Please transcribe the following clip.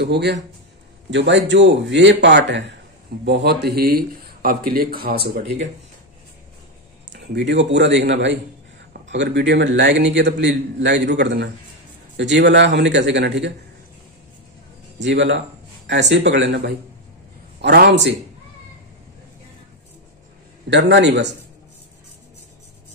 हो गया। जो भाई जो वे पार्ट है बहुत ही आपके लिए खास होगा, ठीक है। वीडियो को पूरा देखना भाई, अगर वीडियो में लाइक नहीं किया तो प्लीज लाइक जरूर कर देना। तो जी वाला हमने कैसे करना, ठीक है, जी वाला ऐसे ही पकड़ लेना भाई, आराम से, डरना नहीं बस।